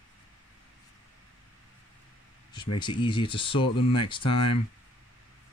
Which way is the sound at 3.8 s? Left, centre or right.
Left.